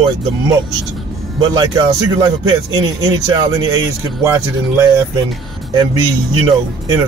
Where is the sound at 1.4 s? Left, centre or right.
Centre.